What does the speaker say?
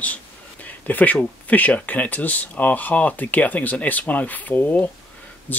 The official Fisher connectors are hard to get. I think it's an S104